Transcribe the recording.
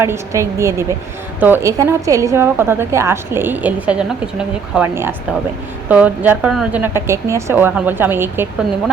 Strike দিয়ে দিবে। তো এখানে হচ্ছে এলিশা বাবা কোথা থেকে আসলেই এলিশার জন্য কিছু না কিছু খাবার নিয়ে আসতে হবে। তো যার কারণে ওর জন্য একটা কেক নিয়ে আসছে। ও এখন বলছে আমি এই কেক তো নিবো না,